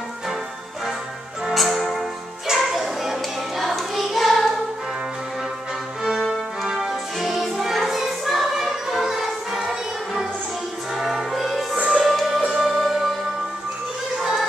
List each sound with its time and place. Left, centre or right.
1.5 s music: centre
6.0 s music: centre
11.7 s music: centre
12.0 s music: centre